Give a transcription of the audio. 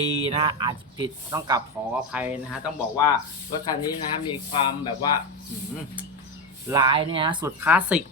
นะฮะอาจจะผิดต้องกลับขออภัยนะฮะต้องบอกว่ารถคันนี้นะฮะมีความแบบว่า ลายเนี่ยฮะสุดคลาสสิก